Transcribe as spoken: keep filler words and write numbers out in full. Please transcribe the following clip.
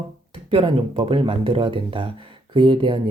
특별한 용법을 만들어야 된다. 그에 대한.